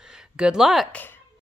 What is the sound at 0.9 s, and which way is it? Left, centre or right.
Speech, left.